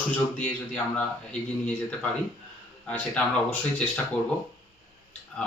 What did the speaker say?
সুযোগ দিয়ে যদি আমরা এগিয়ে নিয়ে যেতে পারি, সেটা আমরা অবশ্যই চেষ্টা করব।